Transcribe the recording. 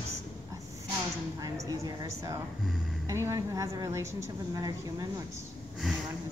1,000 times easier. So anyone who has a relationship with another human, which is anyone who's